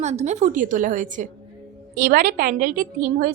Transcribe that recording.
মাধ্যমে ফুটিয়ে তোলা হয়েছে। এবারে প্যান্ডেলটির থিম হয়েছে।